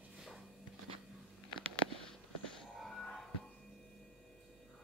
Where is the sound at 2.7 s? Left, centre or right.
Centre.